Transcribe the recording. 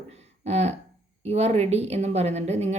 You are ready എന്നും പറയുന്നുണ്ട്. നിങ്ങൾ.